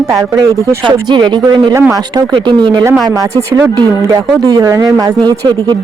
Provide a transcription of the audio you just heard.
তারপরে এইদিকে সবজি রেডি করে নিলাম, মাছটাও কেটে নিয়ে নিলাম। আর মাছে ছিল ডিম, দেখো দুই ধরনের মাছ নিয়েছে, এদিকে।